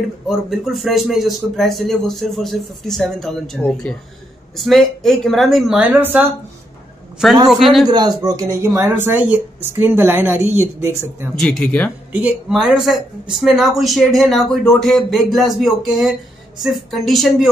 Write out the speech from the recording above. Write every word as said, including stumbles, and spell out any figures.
और बिल्कुल फ्रेश में जिसको प्राइस चलिए वो सिर्फ और सिर्फ fifty seven thousand चल रही है। ओके। इसमें एक इमरान भाई माइनर सा फ्रंट ब्रोकन है, ग्लास ब्रोकन है, ये माइनर सा है, ये स्क्रीन पे लाइन आ रही है, ये देख सकते हैं आप। जी ठीक है। ठीक है, माइनर सा, इसमें ना कोई शेड है ना कोई डॉट है, बैक ग्लास भी ओके है, सिर्फ कंडीशन भी।